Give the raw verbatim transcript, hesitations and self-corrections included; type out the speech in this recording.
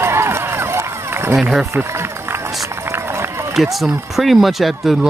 And Hereford gets them pretty much at the